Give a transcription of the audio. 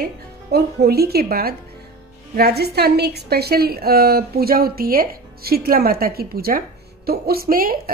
और होली के बाद राजस्थान में एक स्पेशल पूजा होती है, शीतला माता की पूजा। तो उसमें